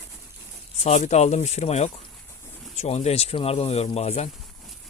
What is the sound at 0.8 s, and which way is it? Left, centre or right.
Speech, left.